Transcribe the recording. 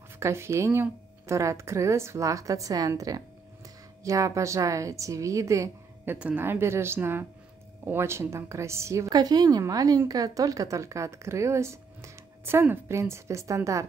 В кофейню, которая открылась в Лахта-центре. Я обожаю эти виды, эту набережную. Очень там красиво. Кофейня маленькая, только-только открылась. Цены, в принципе, стандартные.